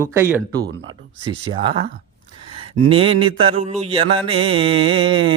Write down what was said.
ఎరుకై అంటూ ఉన్నాడు, శిష్యా, నేనితరులు ఎననే.